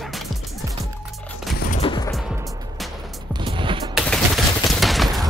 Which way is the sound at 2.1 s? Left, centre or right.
Centre.